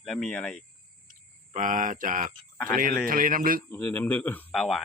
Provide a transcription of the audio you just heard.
และมีอะไรอีก ปลาจาก อาหารทะเล ทะเลน้ำลึก คือน้ำลึก ปลาหวาน